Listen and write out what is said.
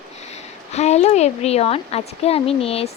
Hello everyone, আজকে আমি নিয়ে।